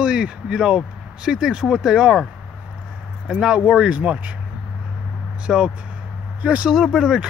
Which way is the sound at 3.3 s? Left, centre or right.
Centre.